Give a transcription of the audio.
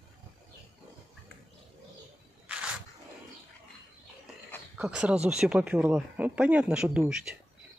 Как сразу все поперло. Ну, понятно, что дождь.